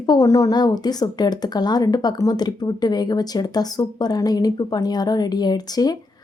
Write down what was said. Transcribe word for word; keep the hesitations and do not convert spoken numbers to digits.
இப்போ ஒன்று ஒன்றா ஊற்றி சுட்டு எடுத்துக்கலாம். ரெண்டு பக்கமும் திருப்பி விட்டு வேக வச்சு எடுத்தால் சூப்பரான இனிப்பு பணியாரம் ரெடி ஆயிடுச்சு.